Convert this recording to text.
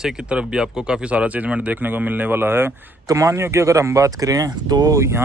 पीछे की तरफ भी आपको काफ़ी सारा चेंजमेंट देखने को मिलने वाला है। कमानियों की अगर हम बात करें तो यहाँ।